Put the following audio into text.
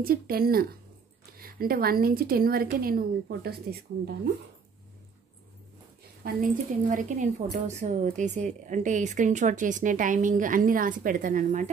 నుంచి 10 అంటే 1 నుంచి 10 వరకే నేను ఫొటోస్ తీసుకుంటాను. 1 నుంచి 10 వరకే నేను ఫొటోస్ తీసి, అంటే స్క్రీన్ షాట్ చేసిన టైమింగ్ అన్నీ రాసి పెడతాను అనమాట.